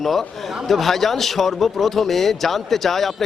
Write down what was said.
তো ভাইজান, সর্বপ্রথমে জানতে চাই আপনি।